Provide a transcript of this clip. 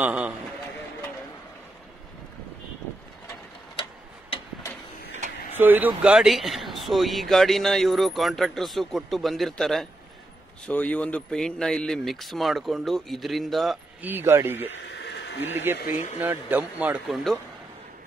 So ಇದು ಗಾಡಿ. So ಈ ಗಾಡಿನ ಇವರು ಕಾಂಟ್ರಾಕ್ಟರ್ಸು ಕೊಟ್ಟು ಬಂದಿರ್ತಾರೆ. ಸೊ ಈ ಒಂದು ಪೇಂಟ್ನ ಇಲ್ಲಿ ಮಿಕ್ಸ್ ಮಾಡಿಕೊಂಡು ಇದರಿಂದ ಈ ಗಾಡಿಗೆ ಇಲ್ಲಿಗೆ ಪೇಂಟ್ನ ಡಂಪ್ ಮಾಡಿಕೊಂಡು.